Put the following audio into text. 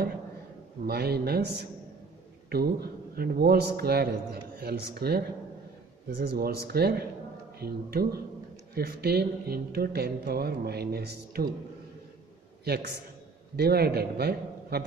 Minus 2 and whole square is there, L square, this is whole square into 15 into 10 power minus 2 x divided by, for